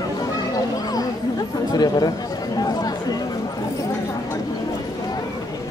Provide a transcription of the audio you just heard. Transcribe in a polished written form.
Surya.